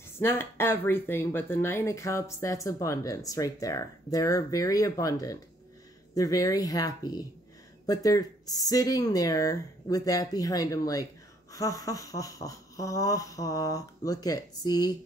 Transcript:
It's not everything, but the Nine of Cups, that's abundance right there. They're very abundant. They're very happy. But they're sitting there with that behind them like, ha, ha, ha, ha, ha, ha. Look at, see?